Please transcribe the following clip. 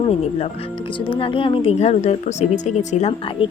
Mini blog. তো কিছুদিন আগে আমি দীঘার উদয়পুর সি বিচে গেছিলাম, আর।